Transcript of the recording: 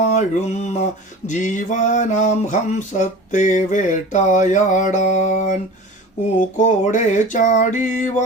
വാഴുന്ന ജീവനാം ഹംസത്തെ വേട്ടയാടാൻ ഊക്കോടെ ചാടി.